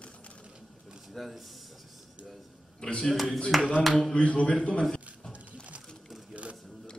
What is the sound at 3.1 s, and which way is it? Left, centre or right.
Speech, centre.